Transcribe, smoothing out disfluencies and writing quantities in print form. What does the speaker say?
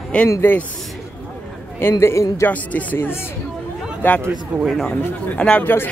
In the injustices that is going on. And I've just